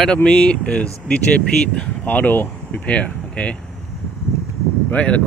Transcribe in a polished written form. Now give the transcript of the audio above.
Right of me is DJ Pete Auto Repair, okay? Right at the